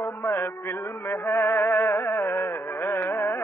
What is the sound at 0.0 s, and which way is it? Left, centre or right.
Music, left.